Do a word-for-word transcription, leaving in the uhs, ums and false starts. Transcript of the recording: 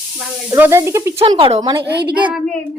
রোদের দিকে পিছন করো, মানে এইদিকে। আমি।